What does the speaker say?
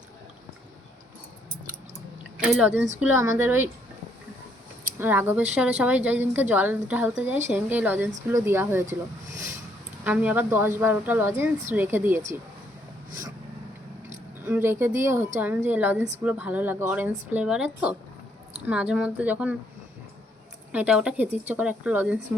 এই লজেন্সগুলো আমাদের ওই রাঘবেশ্বরে সবাই যেদিনকে জল ঢালতে যায় সেদিনকে এই লজেন্সগুলো দেওয়া হয়েছিল। আমি আবার 10-12টা লজেন্স রেখে দিয়েছি। রেখে দিয়ে হচ্ছে আমি যে লজেন্সগুলো ভালো লাগে, অরেঞ্জ ফ্লেভারের, তো মাঝে মধ্যে যখন এটা ওটা খেতে ইচ্ছে করে একটা লজেন্স।